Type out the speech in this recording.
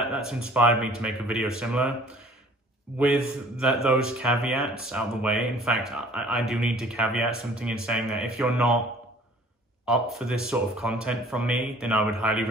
That's inspired me to make a video similar. With those caveats out of the way. In fact, I do need to caveat something in saying that if you're not up for this sort of content from me, then I would highly